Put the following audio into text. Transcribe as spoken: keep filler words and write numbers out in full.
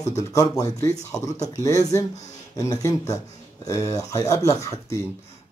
الكربوهيدرات حضرتك لازم انك انت آه، هيقابلك حاجتين.